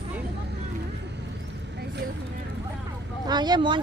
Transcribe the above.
เอายายหมอน